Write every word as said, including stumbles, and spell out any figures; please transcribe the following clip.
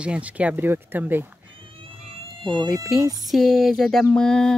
Gente, que abriu aqui também. Oi, princesa da mãe.